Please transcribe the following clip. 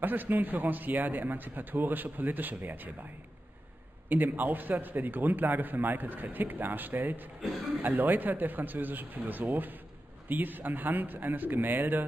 Was ist nun für Rancière der emanzipatorische politische Wert hierbei? In dem Aufsatz, der die Grundlage für Michaels Kritik darstellt, erläutert der französische Philosoph dies anhand eines Gemälde